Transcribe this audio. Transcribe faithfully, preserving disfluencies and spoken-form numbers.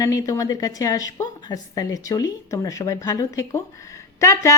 নিয়ে তোমাদের কাছে আসবো। আজ তাহলে চলি, তোমরা সবাই ভালো থেকো, টাটা।